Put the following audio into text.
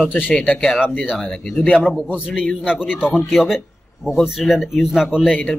হচ্ছে সে এটাকে অ্যালার্ম দিয়ে জানায় রাখবে। যদি আমরা বোকলস রিলে ইউজ না করি তখন কি হবে, বোকলস রিলে ইউজ না করলে এটার